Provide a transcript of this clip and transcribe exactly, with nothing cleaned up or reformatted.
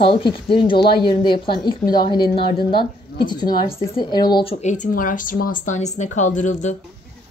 Sağlık ekiplerince olay yerinde yapılan ilk müdahalenin ardından Hitit Üniversitesi Erol Olçok Eğitim ve Araştırma Hastanesi'ne kaldırıldı.